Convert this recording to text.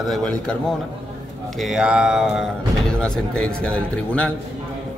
De Welly Carmona, que ha venido una sentencia del tribunal.